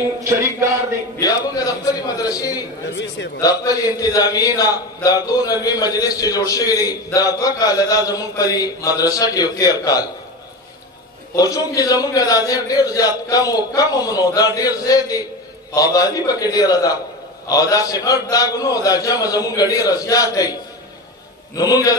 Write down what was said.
شریکدار دی. بیا موږ د خپلې مدرسې د خپلې انتظامیې نه دا دونه لوی مجلس چې جوړ شوی دی، دا 2 کاله دا زموږ په دې مدرسه کې تېر کال، خو چونکې زموږ دا ځای ډېر زیات کم او کم هم نو دا ډېر ځای دی، آبادي پکې ډېره ده او داسې غټ داګ نو دا جمع زموږ ډېره زیاته وي، نو موږ.